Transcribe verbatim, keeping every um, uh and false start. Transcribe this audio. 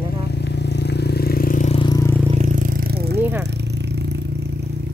นะคะ โอ้โหนี่ค่ะ